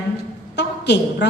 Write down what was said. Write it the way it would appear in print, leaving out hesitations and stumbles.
ต้องเก่งร